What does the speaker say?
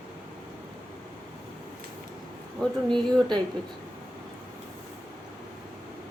ও একটু নিরীহ টাইপের।